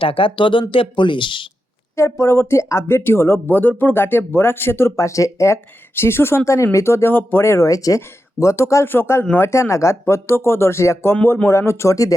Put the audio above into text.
টাকা, তদন্তে পুলিশ। এর পরবর্তী আপডেটটি হলো, বদরপুর ঘাটে বরাক সেতুর পাশে এক শিশু সন্তানের মৃতদেহ পড়ে রয়েছে। গতকাল সকাল 9টা নাগাদ প্রত্যক্ষদর্শীরা কম্বল মোড়ানো ছটি।